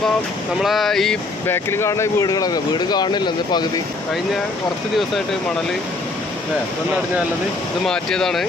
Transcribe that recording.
അപ്പോൾ നമ്മളെ ഈ ബാക്കിൽ കാണുന്ന ഈ വീടുകളൊക്കെ, വീട് കാണില്ല ഇത് പകുതി. കഴിഞ്ഞ കുറച്ച് ദിവസമായിട്ട് മണൽ വന്നടിഞ്ഞത് ഇത് മാറ്റിയതാണ്.